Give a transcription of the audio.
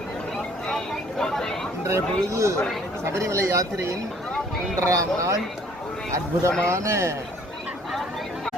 இன்றைய பொழுது சபரிமலை யாத்திரையின் மூன்றாம் நாள். அற்புதமான.